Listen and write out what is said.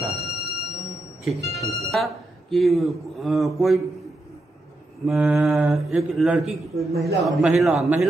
ठीक है, thank you. कि कोई एक लड़की महिला।